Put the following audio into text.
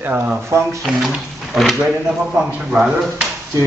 function, or the gradient of a function rather, to